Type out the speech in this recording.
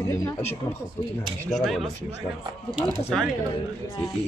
ما نبقاش إحنا مخططين هنشتغل ولا مش هنشتغل، على حسب إيه.